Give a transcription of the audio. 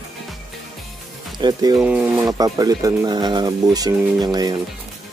Ito yung mga papalitan na bushing niya ngayon.